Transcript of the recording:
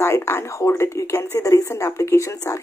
And hold it. You can see the recent applications are